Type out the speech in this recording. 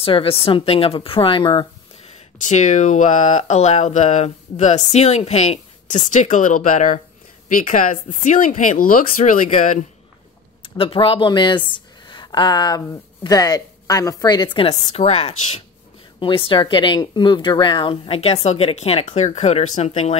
Serve as something of a primer to allow the ceiling paint to stick a little better, because the ceiling paint looks really good. The problem is that I'm afraid it's going to scratch when we start getting moved around. I guess I'll get a can of clear coat or something like